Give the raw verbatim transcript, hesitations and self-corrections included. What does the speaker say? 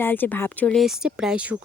লালচে ভাব চলে এসছে, প্রায় শুকনো।